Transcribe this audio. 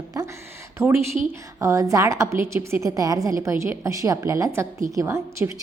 शकता. थोडीशी जाड आपले चिप्स इथे तयार झाले पाहिजे, अशी आपल्याला चकती किंवा चिप्सची.